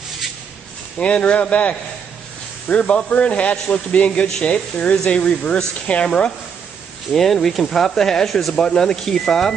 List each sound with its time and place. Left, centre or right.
0.9 s speech: left
7.1 s speech: centre